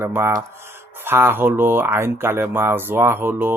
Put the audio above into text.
ফা হলো আইন কালেমা, জোয়া হলো।